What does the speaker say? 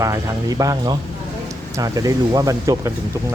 ายทางนี้บ้างเนาะ จะได้รู้ว่าบรรจบกันถึงตรงไหน